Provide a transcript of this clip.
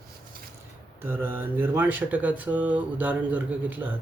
तर निर्माण षटकाचं उदाहरण जर का घेतलं.